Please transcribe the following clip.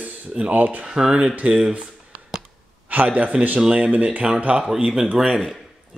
An alternative high definition laminate countertop or even granite.